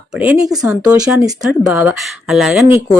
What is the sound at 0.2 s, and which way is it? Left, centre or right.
Speech, centre.